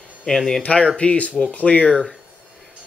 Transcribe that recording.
And the entire piece will clear.